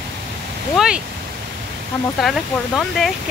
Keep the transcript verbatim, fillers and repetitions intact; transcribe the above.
Uy, a mostrarles por dónde es que